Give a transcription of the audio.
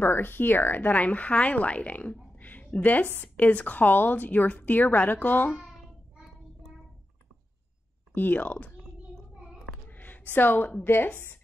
Here that I'm highlighting, this is called your theoretical yield. So this